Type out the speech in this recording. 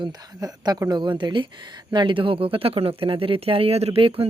ಅಂತ ತಗೊಂಡು ಹೋಗು ಅಂತೇಳಿ ನಾಳಿದ್ದು ಹೋಗುವಾಗ ತಗೊಂಡು ಹೋಗ್ತೇನೆ. ಅದೇ ರೀತಿ ಯಾರಿಗಾದರೂ ಬೇಕು.